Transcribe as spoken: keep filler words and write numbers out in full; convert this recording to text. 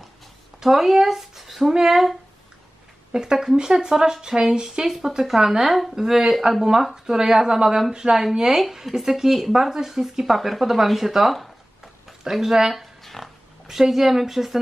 To jest w sumie, jak tak myślę, coraz częściej spotykane w albumach, które ja zamawiam przynajmniej. Jest taki bardzo śliski papier, podoba mi się to. Także przejdziemy przez ten.